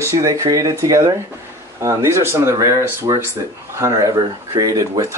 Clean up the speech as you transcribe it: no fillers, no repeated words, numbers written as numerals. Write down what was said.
Issue they created together. These are some of the rarest works that Hunter ever created with